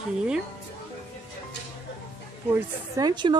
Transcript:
Aqui por R$